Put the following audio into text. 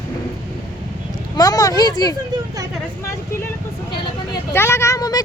Mamma, हीच घे. पसंत देऊन काय करायचं? माझ्या पिल्लाला पसंत त्याला पण येतो. त्याला का मम्मी?